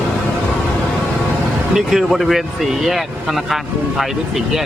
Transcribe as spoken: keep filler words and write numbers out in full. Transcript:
นี่คือบริเวณสี่แยกธนาคารกรุงไทยหรือสี่แยก